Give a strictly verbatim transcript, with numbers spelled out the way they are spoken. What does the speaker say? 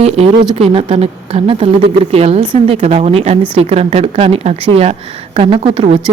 ఏ రోజుకైనా తన కన్న తల్లి దగ్గరికి వెళ్ళాల్సిందే కదా అవని అని శ్రీకర్ అంటాడు. కానీ అక్షయ కన్న కూతురు వచ్చే.